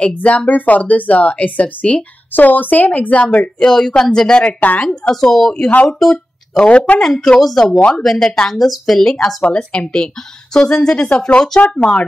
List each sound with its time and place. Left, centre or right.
0.1 s speech: left
3.6 s a woman's voice: centre; by 4.8 s left
5.1 s a woman's voice: centre
5.9 s a sound: centre
6.6 s speech: left
7.0 s a woman's voice: centre
7.6 s speech: left
7.9 s a woman's voice: centre
9.1 s a woman's voice: left